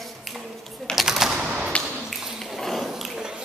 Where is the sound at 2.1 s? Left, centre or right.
Centre.